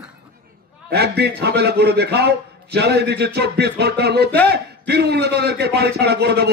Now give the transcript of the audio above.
একদিন ঝামেলা করে দেখাও, চ্যালেঞ্জ দিচ্ছে 24 ঘন্টার মধ্যে তৃণমূল নেতাদেরকে বাড়ি ছাড়া করে দেবো।